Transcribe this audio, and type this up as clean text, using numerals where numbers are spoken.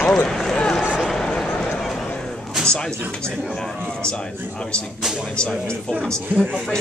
The size difference inside, obviously going inside was the focus.